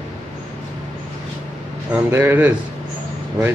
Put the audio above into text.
And there it is, right.